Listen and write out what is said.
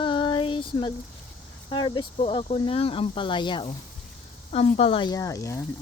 Guys, mag-harvest po ako ng ampalaya, oh. Ampalaya, yan.